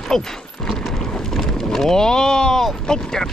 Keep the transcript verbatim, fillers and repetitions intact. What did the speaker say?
Oh. Whoa. Oh, get him.